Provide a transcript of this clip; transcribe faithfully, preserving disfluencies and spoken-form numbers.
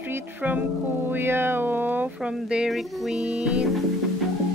Treat from Kuya, oh, from Dairy Queen.